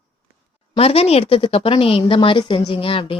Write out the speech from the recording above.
மருதாணி எடுத்ததுக்கப்புறம் நீங்கள் இந்த மாதிரி செஞ்சீங்க.